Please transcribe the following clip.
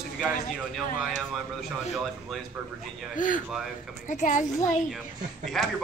If you guys know who I am, I'm Brother Sean Jolly from Williamsburg, Virginia, here live coming from Virginia. If you have your